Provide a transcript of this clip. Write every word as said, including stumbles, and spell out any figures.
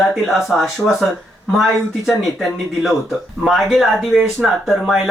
जातील असं आश्वासन महायुतीच्या नेत्यांनी दिलं होतं. मागील अधिवेशनात तर महिला.